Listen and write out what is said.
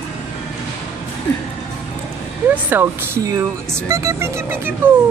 You're so cute. Speaky, peeky, peeky, boo.